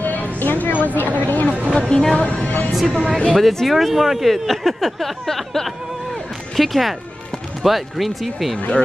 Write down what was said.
Andrew was the other day in a Filipino supermarket. But it's yours market. Kit Kat, but green tea themed, or